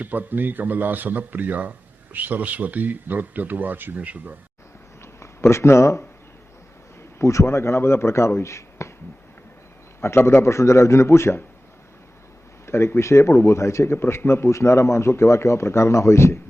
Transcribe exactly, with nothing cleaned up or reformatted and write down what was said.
પત્ની કમલાસન પ્રિયા સરસ્વતી નૃત્યતુ વાચી મે સદા. પ્રશ્ન પૂછવાના ઘણા બધા પ્રકાર હોય છે. આટલા બધા પ્રશ્નો જ્યારે અર્જુને પૂછ્યા ત્યારે એક વિષય એ પણ ઊભો થાય છે કે પ્રશ્ન પૂછનારા માણસો કેવા કેવા પ્રકારના હોય છે.